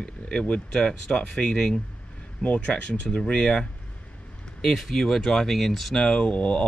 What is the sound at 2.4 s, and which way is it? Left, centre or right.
Speech, left.